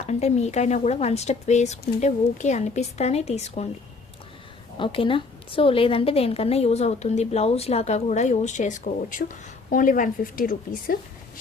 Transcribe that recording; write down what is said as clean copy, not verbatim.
అంటే మీకైనా కూడా వన్ స్టెప్ వేసుకుంటే ఓకే అనిపిస్తానే తీసుకోండి, ఓకేనా? సో లేదంటే దేనికన్నా యూజ్ అవుతుంది, బ్లౌజ్ లాగా కూడా యూజ్ చేసుకోవచ్చు. Only 150 rupees.